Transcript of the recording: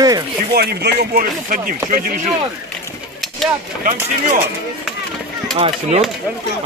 Чего они вдвоем борются с одним? Чего держи? Там Семен. А, Семен?